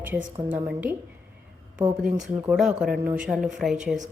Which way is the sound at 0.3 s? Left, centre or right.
Centre.